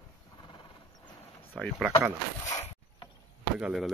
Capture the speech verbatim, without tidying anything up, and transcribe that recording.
Sair pra cá não. Aí, galera.